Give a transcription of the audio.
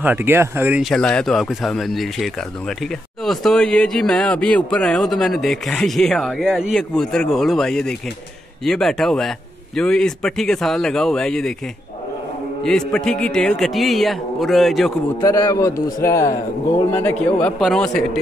हट गया, अगर इंशाल्लाह आया तो आपके साथ मैं शेयर कर दूंगा, ठीक है दोस्तों। ये जी मैं अभी ऊपर आया हूँ तो मैंने देखा है ये आ गया जी, ये कबूतर गोल हुआ है, ये देखें ये बैठा हुआ है जो इस पट्टी के साथ लगा हुआ है, ये देखें ये इस पट्टी की टेल कटी हुई है और जो कबूतर है वो दूसरा गोल मैंने किया हुआ है परों से।